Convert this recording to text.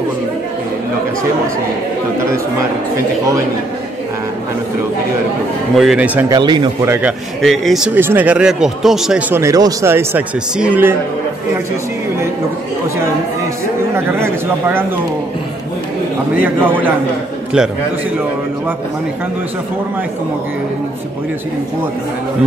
Con lo que hacemos y tratar de sumar gente joven a nuestro querido aeroclub. Muy bien, hay sancarlinos por acá. ¿Es una carrera costosa, es onerosa, es accesible? Es accesible, o sea, es una carrera que se va pagando a medida que vas volando. Claro. Entonces lo vas manejando de esa forma, es como que se podría decir en cuotas.